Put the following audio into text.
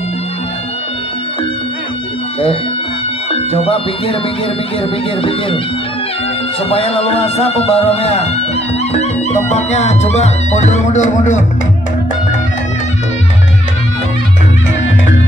Coba pinggir, pinggir, pinggir, pinggir, pinggir. Supaya leluasa pembarongnya. Tempatnya coba mundur, mundur, mundur.